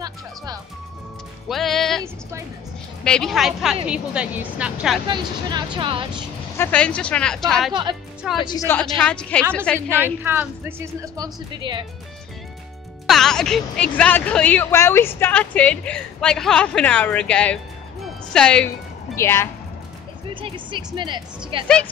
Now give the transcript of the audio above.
Snapchat as well. What? Please explain this. Maybe Hyde Park people don't use Snapchat. My phone's just run out of charge. Her phone's just run out of charge. But I've got a charger. But she's got a charger case, so it's Amazon, okay. £9. This isn't a sponsored video. Back exactly where we started like half an hour ago. So, yeah. It's going to take us 6 minutes to get 6